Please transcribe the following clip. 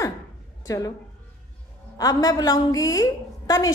चलो अब मैं बुलाऊंगी तनिष।